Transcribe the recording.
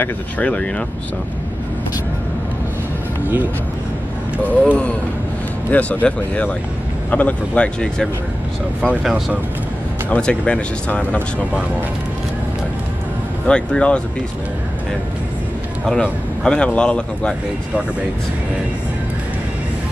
As a trailer, you know, so yeah. Oh yeah, so definitely, yeah, like I've been looking for black jigs everywhere. So finally found some. I'm gonna take advantage this time and I'm just gonna buy them all. Like, they're like $3 a piece, man. And I don't know, I've been having a lot of luck on black baits, darker baits, and